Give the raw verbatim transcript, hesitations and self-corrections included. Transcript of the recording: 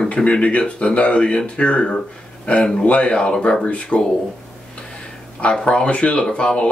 Community gets to know the interior and layout of every school. I promise you that if I'm elected,